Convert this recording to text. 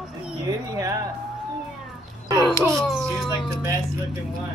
She's beauty, huh? Yeah. She was like the best looking one.